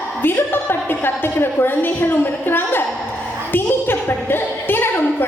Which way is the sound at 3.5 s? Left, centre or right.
Left.